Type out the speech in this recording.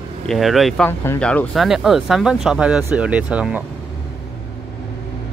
也瑞芳逢甲路13点23分，传牌的是有列车通过。